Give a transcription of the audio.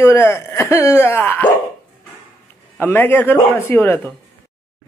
हो रहा है। अब मैं क्या करूँ, खांसी हो रहा है तो।